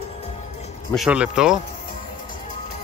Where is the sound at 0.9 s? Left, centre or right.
Centre.